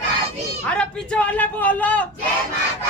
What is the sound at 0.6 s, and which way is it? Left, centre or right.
A man's voice, centre.